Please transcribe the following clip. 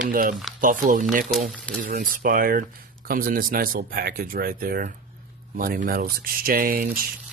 From the Buffalo Nickel, these were inspired. Comes in this nice little package right there. Money Metals Exchange.